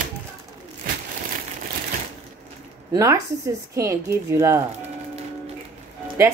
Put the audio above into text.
Narcissists can't give you love. That's